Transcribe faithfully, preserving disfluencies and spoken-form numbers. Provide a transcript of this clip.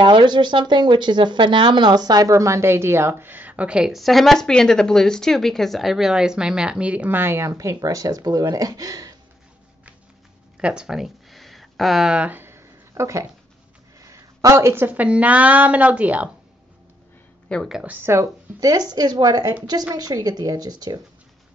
dollars or something, which is a phenomenal Cyber Monday deal. Okay, so I must be into the blues too, because I realize my matte medium, my um, paintbrush has blue in it. That's funny. Uh, okay. Oh, it's a phenomenal deal. There we go. So this is what I, just make sure you get the edges too.